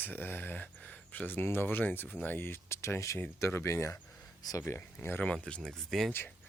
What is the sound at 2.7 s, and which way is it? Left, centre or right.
Speech, left.